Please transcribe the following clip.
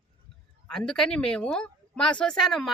అందుకని మేము మా శ్మశానం.